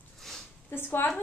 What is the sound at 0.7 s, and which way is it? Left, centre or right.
Speech, left.